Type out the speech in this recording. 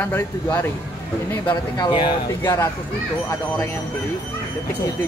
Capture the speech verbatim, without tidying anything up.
Berarti tujuh hari. Ini berarti kalau Ya. tiga ratus itu ada orang yang beli, detik itu.